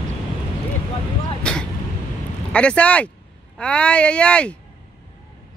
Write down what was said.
Adasay! Ay, ay, ay!